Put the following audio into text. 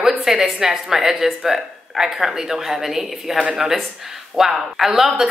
I would say they snatched my edges, but I currently don't have any, if you haven't noticed. Wow. I love the